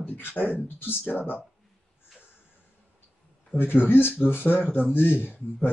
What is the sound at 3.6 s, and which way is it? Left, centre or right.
Speech, left.